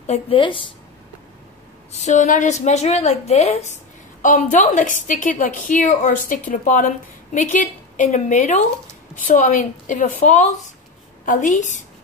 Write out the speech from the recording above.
Like this. So now just measure it like this. Don't like stick it like here or stick to the bottom. Make it in the middle. So I mean, if it falls, at least.